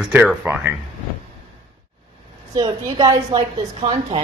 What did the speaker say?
Terrifying. So if you guys like this content,